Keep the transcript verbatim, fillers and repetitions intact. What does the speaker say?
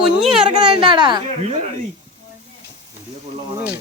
കുഞ്ഞു കിടക്കുന്നുണ്ടാടാ.